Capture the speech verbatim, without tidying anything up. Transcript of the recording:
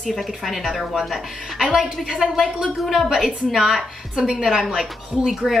See if I could find another one that I liked, because I like Laguna, but it's not something that I'm like, holy grail.